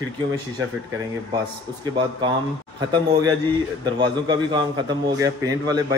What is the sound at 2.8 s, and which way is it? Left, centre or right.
A man's voice, centre.